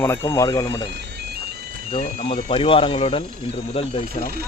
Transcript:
வணக்கம், வாழ்க வளமுடன். இதோ நமது பரிவாரங்களுடன் இன்று முதல் தரிசனம்.